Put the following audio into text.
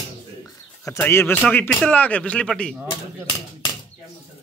अच्छा, ये बिसों की पीतल लाग है, बिसली पट्टी। हाँ।